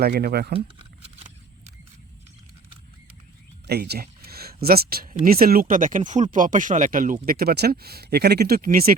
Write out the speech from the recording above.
লাগিয়ে নেবো এখন। এই যে জাস্ট নিচের লুকটা দেখেন, ফুল প্রফেশনাল একটা লুক দেখতে পাচ্ছেন। এখানে কিন্তু নিচে।